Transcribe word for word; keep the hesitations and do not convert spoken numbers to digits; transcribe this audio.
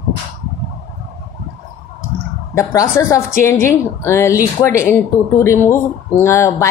The process of changing uh, liquid into to remove uh,